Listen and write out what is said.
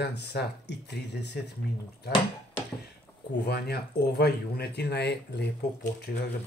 1 sat i 30 minuta kuvanja ova junetina je lepo počela da